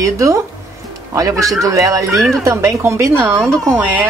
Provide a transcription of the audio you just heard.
Olha o vestido dela lindo também, combinando com ela.